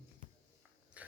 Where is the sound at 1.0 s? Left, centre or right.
Right.